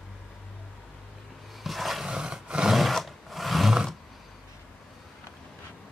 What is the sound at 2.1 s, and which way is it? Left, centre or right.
Roar, centre.